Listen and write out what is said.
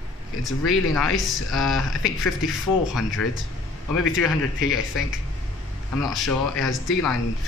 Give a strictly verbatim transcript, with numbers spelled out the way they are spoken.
It's really nice. Uh, I think fifty-four hundred or maybe three hundred p, I think. I'm not sure. It has D-line.